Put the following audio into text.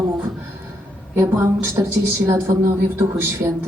Ja byłam 40 lat w Odnowie w Duchu Świętym.